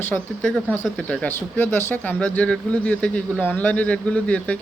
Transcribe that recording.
70 থেকে 75 টাকা। সুপ্রিয় দর্শক, আমরা যে রেটগুলো দিয়ে থাকি এগুলো অনলাইনে রেটগুলো দিয়ে থাকি।